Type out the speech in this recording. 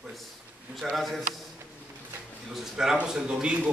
Pues muchas gracias y los esperamos el domingo.